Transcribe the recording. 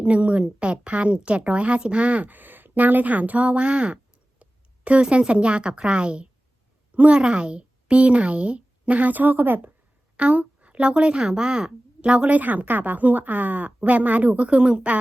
18,755 นางเลยถามช่อว่า เธอเซ็นสัญญากับใคร เมื่อไหร่ ปีไหนนะคะ ช่อก็แบบ เอ้า เราก็เลยถามว่า เราก็เลยถามกลับอ่ะ who vem er du ก็คือมึง